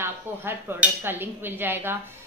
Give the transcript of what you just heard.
आपको हर प्रोडक्ट का लिंक मिल जाएगा।